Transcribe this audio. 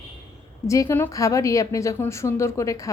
যে কোনো খাবারই আপনি যখন সুন্দর করে